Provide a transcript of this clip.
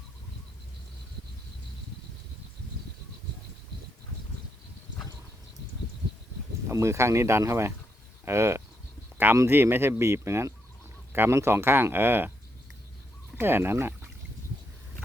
เอามือข้างนี้ดันเข้าไป เออ กำที่ไม่ใช่บีบอย่างนั้น กำทั้งสองข้าง เออ แค่นั้นน่ะ